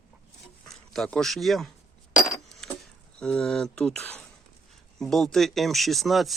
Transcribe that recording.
Також є. Тут болти М16.